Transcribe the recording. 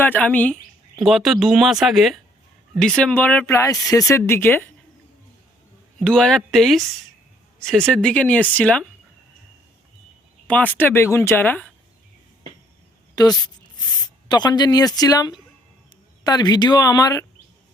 গাছ আমি গত 2 মাস আগে ডিসেম্বরের প্রায় শেষের দিকে 2023 শেষের দিকে নিয়ে এসেছিলাম 5টা বেগুন চারা। তো তখন যে নিয়ে এসেছিলাম তার ভিডিও আমার।